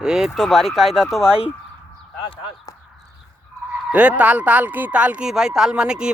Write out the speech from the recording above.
এ তো বাড়ি কায়দা তো ভাই। এ তাল, তাল কি, তাল কি ভাই, তাল মানে কি?